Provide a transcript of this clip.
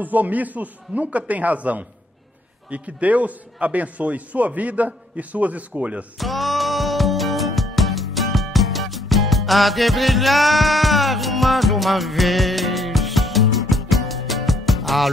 Os omissos nunca têm razão. E que Deus abençoe sua vida e suas escolhas. Sol há de brilhar mais uma vez. A